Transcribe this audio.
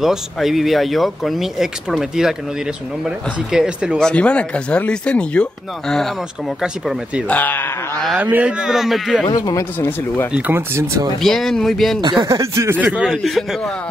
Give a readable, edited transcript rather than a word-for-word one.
2, ahí vivía yo con mi ex prometida, que no diré su nombre. Así que este lugar... ¿Se iban a casar, Listen y yo? No, éramos como casi prometidos. Ah, mi ex prometida. Buenos momentos en ese lugar. ¿Y cómo te sientes ahora? Bien, muy bien. Ya le estaba diciendo a